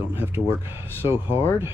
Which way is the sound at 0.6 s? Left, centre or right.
Right.